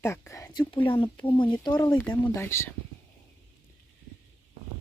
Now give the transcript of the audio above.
Так, цю поляну помоніторили, йдемо далі.